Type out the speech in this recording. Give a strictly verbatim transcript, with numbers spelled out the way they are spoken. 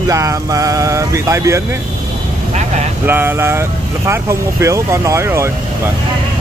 Già mà bị tai biến ấy là, là, là phát không có phiếu, con nói rồi. Vâng.